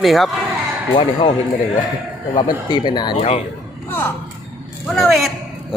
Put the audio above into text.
นี่ครับ หัวนี่เฮาเห็นมาได้หัวแต่ว่ามันตีไปหนาเดียว คนละเวท